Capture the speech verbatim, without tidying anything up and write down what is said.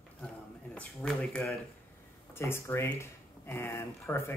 Um, and it's really good, tastes great, and perfect.